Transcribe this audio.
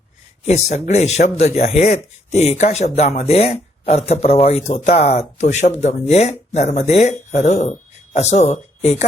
हे सगळे शब्द जे आहेत ते एका शब्दामध्ये अर्थ प्रभावित होतात. तो शब्द म्हणजे नर्मदे हर. असं एका.